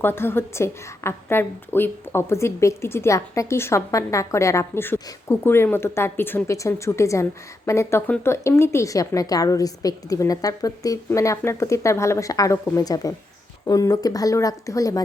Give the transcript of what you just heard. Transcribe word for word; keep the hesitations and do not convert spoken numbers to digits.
কথা হচ্ছে, আপনার ওই অপোজিট ব্যক্তি যদি আপনাকেই সম্মান না করে আর আপনি শুধু কুকুরের মতো তার পিছন পেছন ছুটে যান, মানে তখন তো এমনিতেই সে আপনাকে আরও রেসপেক্ট দিবে না, তার প্রতি মানে আপনার প্রতি তার ভালোবাসা আরও কমে যাবে। অন্যকে ভালো রাখতে হলে।